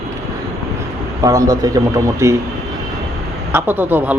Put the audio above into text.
বারান্দা থেকে মোটামুটি আপাতত ভালো।